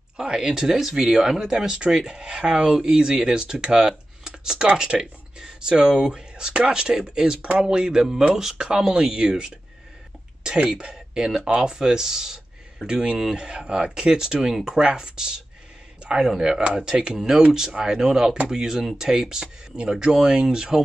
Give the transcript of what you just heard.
Hi, in today's video, I'm going to demonstrate how easy it is to cut Scotch tape. So Scotch tape is probably the most commonly used tape in office, doing kids doing crafts, I don't know, taking notes. I know a lot of people using tapes, drawings,